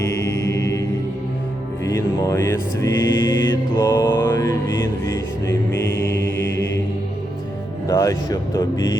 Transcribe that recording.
Він моє світло, й він вічний мій. Дай, щоб тобі.